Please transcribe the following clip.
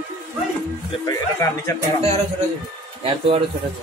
এটা টান, নিচে টান। আরো ছোট যাবে। এর তো আরো ছোট।